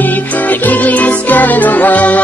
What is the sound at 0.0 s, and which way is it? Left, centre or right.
Music, left.